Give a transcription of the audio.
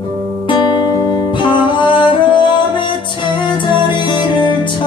바람에 제자리를.